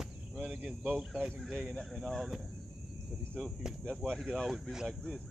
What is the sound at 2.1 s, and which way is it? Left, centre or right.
Speech, centre.